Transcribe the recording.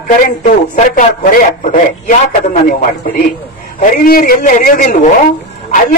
Current ಸರ್ಕಾರ ಹೊರೆ ಆಗ್ತದೆ, ಯಾಕೆ ಅದನ್ನ ನೀವು ಮಾಡ್ತೀರಿ? ಹರಿನೀರು ಎಲ್ಲಿ ಹರಿಯೋದಿಲ್ವೋ ಅಲ್ಲಿ.